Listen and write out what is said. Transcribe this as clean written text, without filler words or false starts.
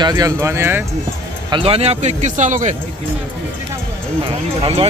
आज हल्द्वानी आए। हल्द्वानी आपको 21 साल हो गए। हल्द्वानी।